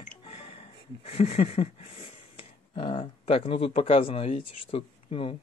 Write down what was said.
Так, ну тут показано, видите, что, ну,